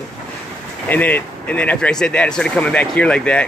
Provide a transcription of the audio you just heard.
And then after I said that, it started coming back here like that.